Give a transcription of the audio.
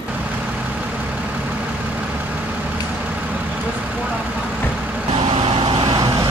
(no speech)